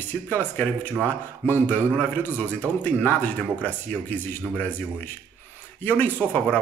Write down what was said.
Porque elas querem continuar mandando na vida dos outros. Então não tem nada de democracia o que existe no Brasil hoje. E eu nem sou favorável.